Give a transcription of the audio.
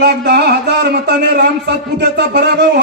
1,10,000 मताने राम सातपुतेचा पराभव.